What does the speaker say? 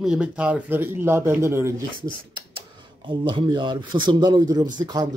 Yemek tarifleri illa benden öğreneceksiniz. Allah'ım yarabbim. Fısımdan uyduruyorum sizi kandırıyorum.